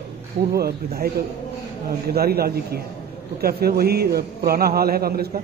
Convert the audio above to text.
पूर्व विधायक गिरधारी लाल जी की है, तो क्या फिर वही पुराना हाल है कांग्रेस का?